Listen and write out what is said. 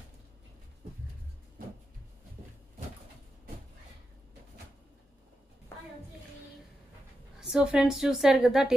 So friends చూసారు కదా.